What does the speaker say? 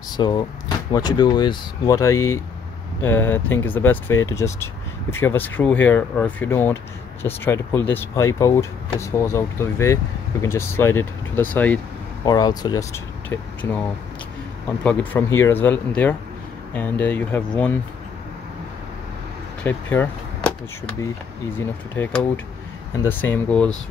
So what you do is, what I think is the best way to just, if you have a screw here or if you don't, just try to pull this pipe out, this hose out of the way. You can just slide it to the side, or also just unplug it from here as well in there. And you have one clip here which should be easy enough to take out, and the same goes.